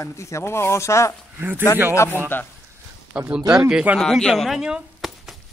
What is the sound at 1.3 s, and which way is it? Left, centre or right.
Speech, right.